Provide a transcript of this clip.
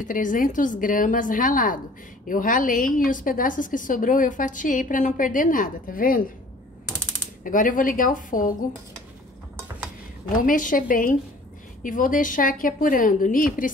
300 gramas ralado. Eu ralei e os pedaços que sobrou eu fatiei para não perder nada, tá vendo? Agora eu vou ligar o fogo, vou mexer bem e vou deixar aqui apurando. Ni,